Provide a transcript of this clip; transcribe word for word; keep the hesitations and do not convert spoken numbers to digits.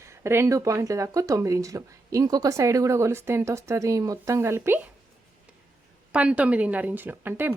రెండు పాయింట్లు తక్కువ తొమ్మిది ఇంచులు. ఇంకొక సైడ్ కూడా కొలిస్తే ఎంత వస్తుంది? మొత్తం కలిపి పంతొమ్మిదిన్నర ఇంచులు. అంటే.